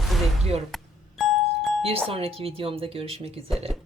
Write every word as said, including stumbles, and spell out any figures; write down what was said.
Bekliyorum. Bir sonraki videomda görüşmek üzere.